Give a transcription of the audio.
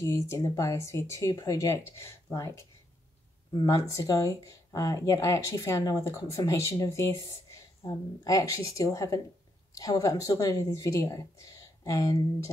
Used in the Biosphere 2 project like months ago, yet I actually found no other confirmation of this. I actually still haven't. However, I'm still going to do this video, and